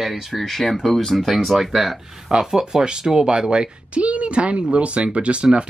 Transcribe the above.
For your shampoos and things like that. Foot flush stool, by the way. Teeny tiny little sink, but just enough